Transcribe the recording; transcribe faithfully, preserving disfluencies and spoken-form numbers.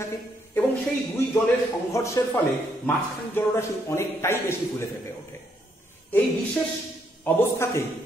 থাকে এবং সেই দুই জলের সংঘর্ষের ফলে মাঝখান জলরাশি অনেকটাই বেশি ফুলে ফেপে ওঠে। এই বিশেষ অবস্থাতেই।